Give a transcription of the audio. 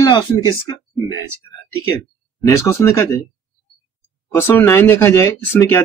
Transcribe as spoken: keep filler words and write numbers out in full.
Option किसका match करा, ठीक है। नेक्स्ट क्वेश्चन देखा जाए, क्वेश्चन नाइन देखा जाए, इसमें क्या।